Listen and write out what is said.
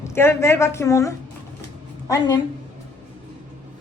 Gel ver bakayım onu. Annem.